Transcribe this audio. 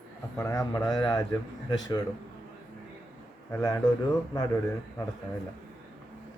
അപ്പോഴേ നമ്മുടെ രാജ്യം രക്ഷപ്പെടും. അല്ലാണ്ടൊരു നടപടിയും നടക്കണില്ല.